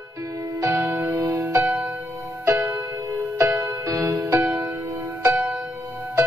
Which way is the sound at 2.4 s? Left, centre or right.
Right.